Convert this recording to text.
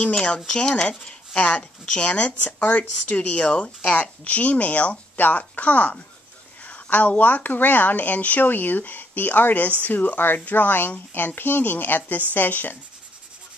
Email Janet at janetsartstudio@gmail.com. I'll walk around and show you the artists who are drawing and painting at this session.